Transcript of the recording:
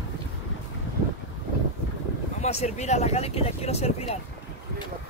Vamos a servir a la Gale, que ya quiero ser viral.